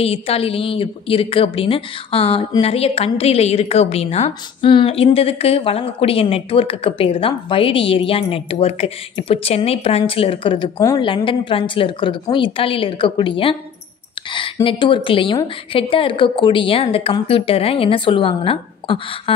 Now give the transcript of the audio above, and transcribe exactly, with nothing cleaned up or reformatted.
இத்தாலிலையும் இருக்குது அப்படின்னு நிறைய கண்ட்ரியில் இருக்குது அப்படின்னா இந்த இதுக்கு வழங்கக்கூடிய நெட்ஒர்க்குக்கு பேர் தான் wide area network. இப்போ சென்னை பிரான்ச்சில் இருக்கிறதுக்கும் லண்டன் பிரான்ச்சில் இருக்கிறதுக்கும் இத்தாலியில் இருக்கக்கூடிய நெட்ஒர்க்லேயும் ஹெட்டாக இருக்கக்கூடிய அந்த கம்ப்யூட்டரை என்ன சொல்லுவாங்கன்னா.